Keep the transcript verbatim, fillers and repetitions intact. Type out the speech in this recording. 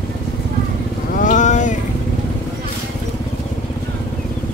Đấy.